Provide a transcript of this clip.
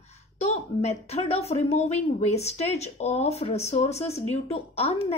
तो method of removing wastage of resources due to